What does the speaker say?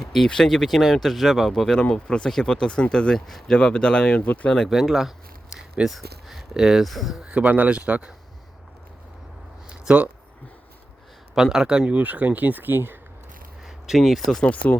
I wszędzie wycinają też drzewa, bo wiadomo, w procesie fotosyntezy drzewa wydalają dwutlenek węgla, więc chyba należy tak. Co pan Arkadiusz Chęciński czyni w Sosnowcu?